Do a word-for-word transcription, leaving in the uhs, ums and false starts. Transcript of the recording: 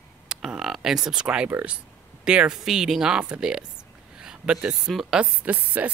uh, and subscribers. They're feeding off of this. But the us, the